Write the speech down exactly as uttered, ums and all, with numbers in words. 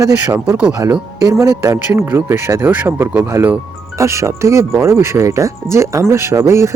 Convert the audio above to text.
সাথে সম্পর্ক ভালো, এর মানে তানসিন গ্রুপের সাথেও সম্পর্ক ভালো। আর সব থেকে বড় বিষয় এটা যে আমরা সবাই এখানে।